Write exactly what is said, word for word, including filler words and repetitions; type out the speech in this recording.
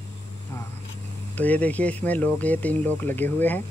हाँ, तो ये देखिए इसमें लॉक, ये तीन लॉक लगे हुए हैं।